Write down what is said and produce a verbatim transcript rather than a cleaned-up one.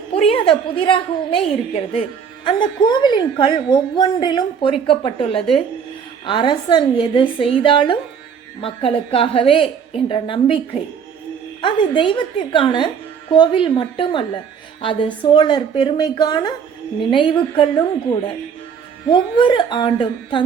புரியாத புதிராகவுமே இருக்கிறது. அந்த கோவிலின் கல் ஒவ்வொன்றிலும் பொறிக்கப்பட்டுள்ளது, அரசன் எது செய்தாலும் மக்களுக்காகவே என்ற நம்பிக்கை. அது தெய்வத்திற்கான கோவில் மட்டுமல்ல, அது சோழர் பெருமைக்கான நினைவுக்கல்லும் கூட. ஒவ்வொரு ஆண்டும்.